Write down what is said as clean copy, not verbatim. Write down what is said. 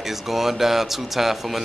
It's going down 2 times for my.